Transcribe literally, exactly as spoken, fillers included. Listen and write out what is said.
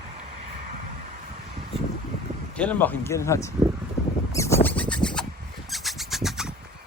Gelin bakın, gelin hadi.